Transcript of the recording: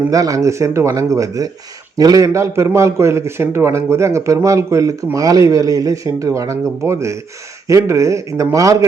இருந்தால் அங்கு சென்று வணங்குவது, இல்லை என்றால் பெருமாள் கோயிலுக்கு சென்று வணங்குவது. அங்கே பெருமாள் கோயிலுக்கு மாலை வேளையிலே சென்று வணங்கும் போது இன்று இந்த மார்கழி.